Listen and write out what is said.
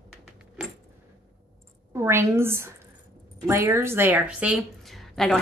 Rings, layers there, see? And I don't